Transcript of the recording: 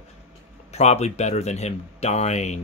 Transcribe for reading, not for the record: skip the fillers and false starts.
Probably better than him dying.